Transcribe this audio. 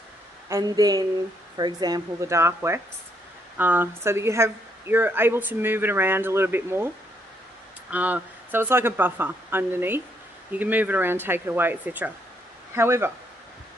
and then, for example, the dark wax, so that you're able to move it around a little bit more. So it's like a buffer underneath. You can move it around, take it away, etc. However,